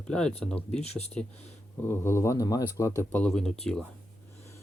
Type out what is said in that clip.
Трапляється, але в більшості голова не має склати половину тіла.